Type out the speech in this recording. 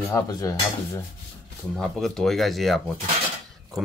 ꯍꯥꯞꯄꯁꯨ ꯌꯥꯏ, ꯍꯥꯞꯇ꯭ꯔꯁꯨ ꯌꯥꯏ꯫ ꯊꯨꯝ ꯍꯥꯞꯄꯒ ꯇꯣꯏ ꯀꯥꯏꯁꯦ ꯌꯥꯄꯣꯠꯇꯦ꯫